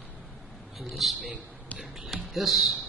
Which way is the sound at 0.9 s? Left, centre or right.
Centre.